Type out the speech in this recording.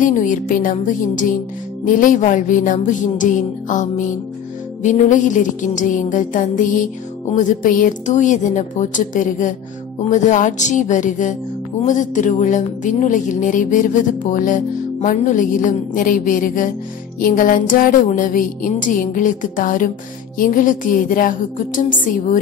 உயிர்ப்பை நம்புகின்றேன், நிலை வாழ்வை நம்புகின்றேன். ஆமீன். விண்ணுலகில் இருக்கின்ற எங்கள் தந்தையே, உமது பெயர் தூயதென போற்ற பெறுக. உமது ஆட்சி வருக. உமது திருவுளம் விண்ணுலகில் நிறைவேறுவது போல மண்ணுலகிலும் நிறைவேறுக. எங்கள் அன்றாட உணவை இன்று எங்களுக்கு தாரும். எங்களுக்கு எதிராக குற்றம் செய்வோர்.